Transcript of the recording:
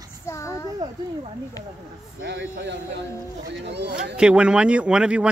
Okay, when one of you wants.